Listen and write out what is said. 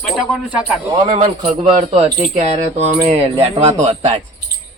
બટાકાનું શાક ખાધું. અમે મને ખબર તો હતી કે અરે તો અમે લેટવા તો હતા જ.